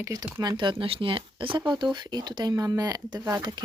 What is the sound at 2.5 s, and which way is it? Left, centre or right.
Speech, right.